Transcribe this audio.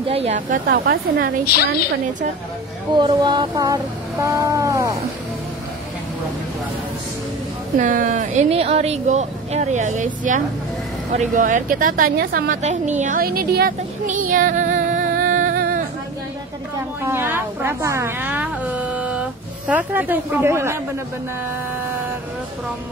Ya ke Tauka Sinarisan Furniture Purwakarta. Nah, ini Origo R ya guys ya. Origo R. Kita tanya sama Teh Nia. Oh, ini dia Teh Nia. Terjangkau. Berapa? Promonya Kalau itu promonya bener-bener promo.